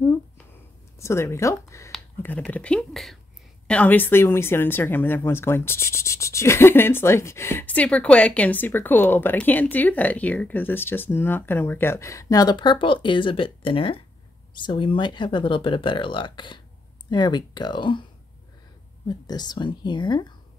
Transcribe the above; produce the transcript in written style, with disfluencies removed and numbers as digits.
So there we go. I got a bit of pink. And obviously when we see it on Instagram and everyone's going, and it's like super quick and super cool, but I can't do that here because it's just not going to work out. Now the purple is a bit thinner, so we might have a little bit of better luck. There we go with this one here.